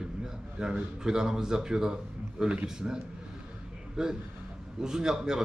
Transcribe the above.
Ya. Yani köyde anamız yapıyor da öyle gibisine. Ve uzun yapmaya